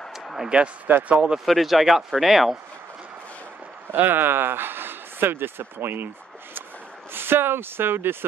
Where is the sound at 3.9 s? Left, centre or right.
Right.